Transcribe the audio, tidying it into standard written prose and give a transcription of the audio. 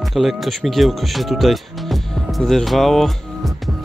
Lekko śmigiełko się tutaj zerwało.